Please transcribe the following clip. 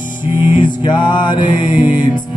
She's got AIDS.